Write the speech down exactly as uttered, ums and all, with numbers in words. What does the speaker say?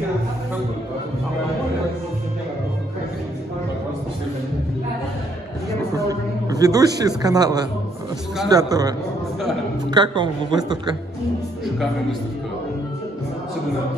Ведущий с канала с пятого. Как вам выставка? Шикарная выставка. Особенно.